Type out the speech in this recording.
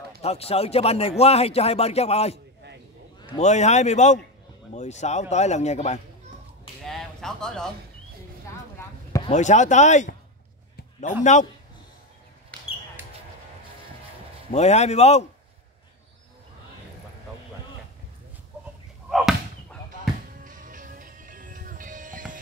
Thật sự cho banh này quá hay cho hai bên các bạn ơi. 12-14. 16 tới lần nha các bạn. 16 tới rồi. 16 tới. Đụng nóc. 12-14.